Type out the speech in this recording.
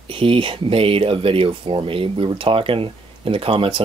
He made a video for me. We were talking in the comments.